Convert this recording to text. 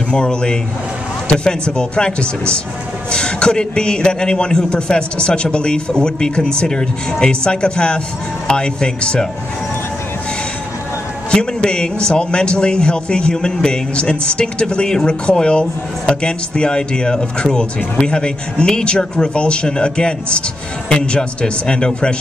Morally defensible practices. Could it be that anyone who professed such a belief would be considered a psychopath? I think so. Human beings, all mentally healthy human beings, instinctively recoil against the idea of cruelty. We have a knee-jerk revulsion against injustice and oppression.